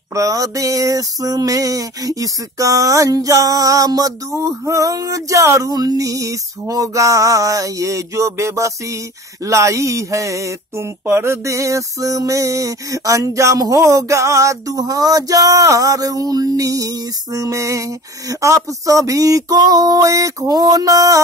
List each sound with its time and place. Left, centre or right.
0.1 s speech: right